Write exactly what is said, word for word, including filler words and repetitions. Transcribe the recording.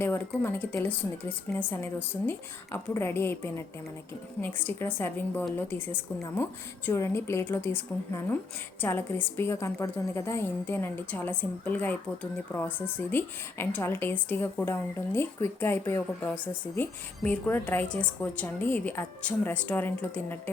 వరకు మనకి తెలుస్తుంది, క్రిస్పీనెస్ అనేది వస్తుంది. అప్పుడు రెడీ అయిపోయినట్టే మనకి. నెక్స్ట్ ఇక్కడ సర్వింగ్ బౌల్లో తీసేసుకుందాము. చూడండి, ప్లేట్లో తీసుకుంటున్నాను. చాలా క్రిస్పీగా కనపడుతుంది కదా. ఇంతేనండి, చాలా సింపుల్గా అయిపోతుంది ప్రాసెస్ ఇది. అండ్ చాలా టేస్టీగా కూడా ఉంటుంది. క్విక్గా అయిపోయే ఒక ప్రాసెస్ ఇది. మీరు కూడా ట్రై చేసుకోవచ్చండి. ఇది అచ్చం రెస్టారెంట్లో తిన్నట్టే.